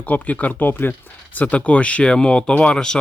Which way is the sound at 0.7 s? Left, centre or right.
Left.